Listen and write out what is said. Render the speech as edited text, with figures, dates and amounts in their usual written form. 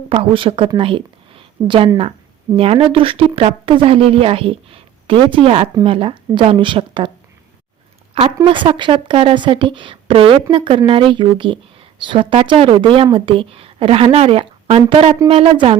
पाहू शकत नाहीत. ज्यांना ज्ञानदृष्टी प्राप्त झालेली आहे तेच या आत्म्याला जाणू शकतात. आत्मसाक्षात्कारासाठी प्रयत्न करणारे योगी स्वतःच्या हृदयामध्ये राहणाऱ्या अंतरात्म्याला जाणू.